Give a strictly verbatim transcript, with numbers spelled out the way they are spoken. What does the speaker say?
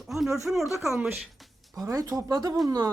Aa, Nerf'ün orada kalmış. Parayı topladı bunlar.